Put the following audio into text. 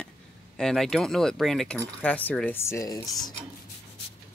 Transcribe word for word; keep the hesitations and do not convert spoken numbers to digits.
And I don't know what brand of compressor this is.